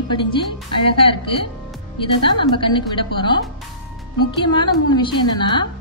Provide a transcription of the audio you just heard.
படிஞ்சு அழகா இருக்கு. இதை தான் நம்ம கண்ணுக்கு விட போறோம். முக்கியமான 3 விஷயம் என்னன்னா,